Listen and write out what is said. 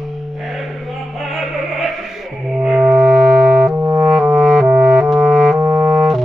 Perla, perla, fiore.